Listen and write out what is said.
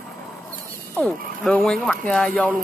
Ồ, đưa nguyên cái mặt vô luôn.